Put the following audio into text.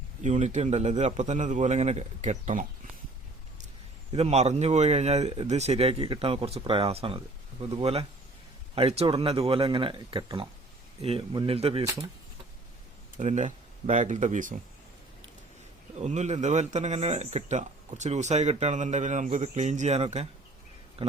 Unit ഉണ്ടല്ലോ, ഇത് അപ്പം തന്നെ ഇതുപോലെ ഇങ്ങനെ കെട്ടണം. ഇത് മറിഞ്ഞു പോയി കഴിഞ്ഞാൽ ഇത് ശരിയാക്കി കിട്ടാൻ കുറച്ച് പ്രയാസമാണത്. അപ്പോൾ ഇതുപോലെ അഴിച്ച ഉടനെ ഇതുപോലെ ഇങ്ങനെ കെട്ടണം. ഈ മുന്നിലത്തെ പീസും അതിന്റെ ബാക്കിലത്തെ പീസും ഒന്നുമില്ല, ഇതുപോലെ തന്നെ ഇങ്ങനെ കെട്ടുക. കുറച്ച് ലൂസായി കെട്ടുകയാണെന്നുണ്ടെങ്കിൽ പിന്നെ നമുക്കിത് ക്ലീൻ ചെയ്യാനൊക്കെ.